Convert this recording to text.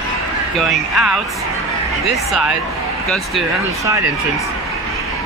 Going out, this side goes to another side entrance.